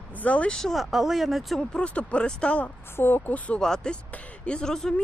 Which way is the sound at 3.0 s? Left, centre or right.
Left.